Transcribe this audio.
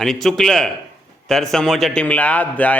आणि चुकलं तर समोरच्या टीमला.